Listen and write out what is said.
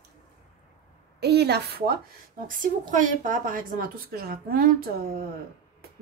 Ayez la foi. Donc, si vous ne croyez pas, par exemple, à tout ce que je raconte,